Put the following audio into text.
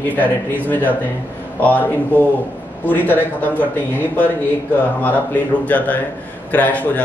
की टेरिटरीज में जाते हैं और इनको पूरी तरह ख़त्म करते हैं। यहीं पर एक हमारा प्लेन रुक जाता है, क्रैश हो जाता।